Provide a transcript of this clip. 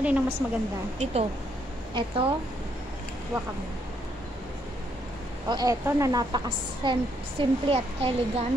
Alin ang mas maganda? Ito. Eto, waka mo. O eto na napaka-simple at elegant.